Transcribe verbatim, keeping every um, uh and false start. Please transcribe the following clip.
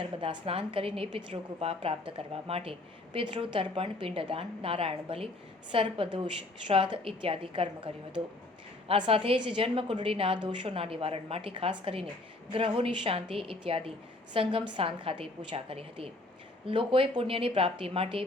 નર્મદા સ્નાન કરીને પિતૃકૃપા પ્રાપ્ત કરવા માટે પિતૃ તર્પણ, પિંડદાન, નારાયણ બલિ, સર્પદોષ શ્રાદ્ધ ઇત્યાદિ કર્મ કર્યું હતું. આ સાથે જ જન્મ કુંડળીના દોષોના નિવારણ માટે ખાસ કરીને ગ્રહોની શાંતિ ઇત્યાદિ સંગમ સ્થાન ખાતે પૂજા કરી હતી. લોકોએ પુણ્યની પ્રાપ્તિ માટે.